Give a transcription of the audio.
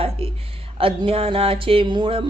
आहे. अज्ञानाचे मूळ.